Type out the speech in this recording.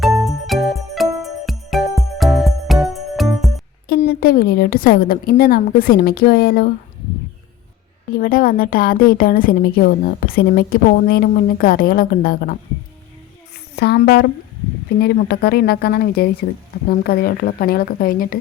ഇന്നത്തെ വീഡിയോയിലോട്ട് സ്വാഗതം. ഇന്ന് നമുക്ക് സിനിമയ്ക്ക് പോയാലോ? ഇവിടെ വന്നിട്ട് ആദ്യമായിട്ടാണ് സിനിമയ്ക്ക് പോകുന്നത്. അപ്പോൾ സിനിമയ്ക്ക് പോകുന്നതിന് മുന്നേ കറികളൊക്കെ ഉണ്ടാക്കണം. സാമ്പാറും പിന്നെ ഒരു മുട്ടക്കറി ഉണ്ടാക്കാമെന്നാണ് വിചാരിച്ചത്. അപ്പോൾ നമുക്ക് അതിലോട്ടുള്ള പണികളൊക്കെ കഴിഞ്ഞിട്ട്.